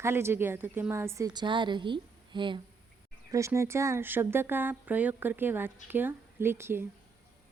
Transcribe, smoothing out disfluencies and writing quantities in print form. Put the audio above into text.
ખાલી જગ્યા, તો તેમાં આવશે જા રહી હૈ. પ્રશ્ન 4, શબ્દ કા પ્રયોગ કરકે વાક્ય લીખીએ.